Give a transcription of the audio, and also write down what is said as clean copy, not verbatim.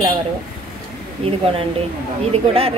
Flower ఇదిగోనండి, ఇది కూడా.